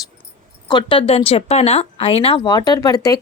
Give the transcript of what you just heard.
కొట్టొద్దని చెప్పానా? అయినా వాటర్ పడితే.